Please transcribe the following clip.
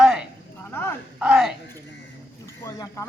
ஆனால் இப்போ என்.